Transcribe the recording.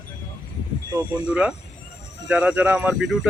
তো বন্ধুরা, যারা যারা আমার ভিডিওটা